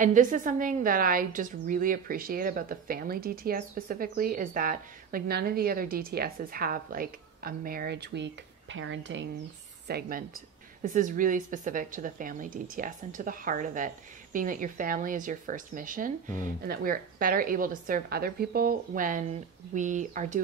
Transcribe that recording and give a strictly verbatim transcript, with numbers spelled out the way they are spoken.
And this is something that I just really appreciate about the family D T S specifically, is that like none of the other D T S's have like a marriage week parenting segment. This is really specific to the family D T S and to the heart of it, being that your family is your first mission, mm. and that we're better able to serve other people when we are doing